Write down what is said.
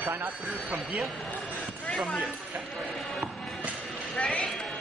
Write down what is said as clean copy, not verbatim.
Try not to do it from here. From here. Okay? Ready?